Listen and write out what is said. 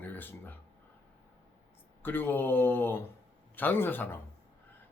되겠습니다. 그리고 자동차 산업.